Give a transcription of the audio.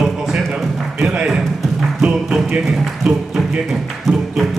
Concéntrame, mírala a ella. Tum, tum, ¿quién es? Tum, tum, ¿quién es? Tum, tum.